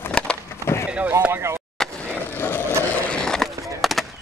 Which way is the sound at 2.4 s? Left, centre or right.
Left.